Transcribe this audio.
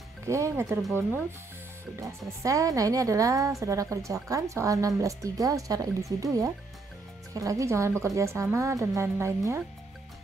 Oke, metode bonus sudah selesai. Nah, ini adalah saudara kerjakan soal 16.3 secara individu ya. Sekali lagi jangan bekerja sama dan lain-lainnya.